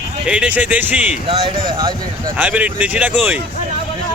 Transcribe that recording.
এইটা সেই দেশি? না, এটা হাইব্রিড। হাইব্রিড। দেশিটা কই?